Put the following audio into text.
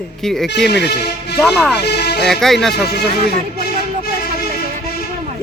কি কে মেরেছে? জামাই। একাই না শাশুড়ি শাশুড়ি? পরিবারের লোকেরা।